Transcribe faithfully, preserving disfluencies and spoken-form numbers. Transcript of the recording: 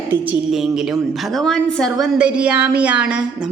എത്തിച്ചില്ലെങ്കിലും ഭഗവാൻ സർവന്തര്യാമിയാണ്.